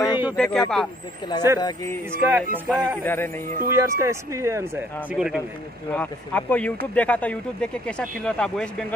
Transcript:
YouTube देख के आप देख के लगा था कि इसका किधर है नहीं है। 2 इयर्स का एक्सपीरियंस है सिक्योरिटी में। आपको यूट्यूब देखा था, यूट्यूब देख के कैसा फील होता है? वेस्ट बंगाल।